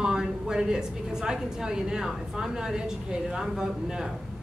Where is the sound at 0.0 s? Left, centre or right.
Centre.